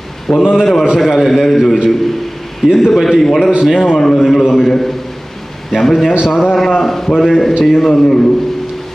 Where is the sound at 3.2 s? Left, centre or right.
Centre.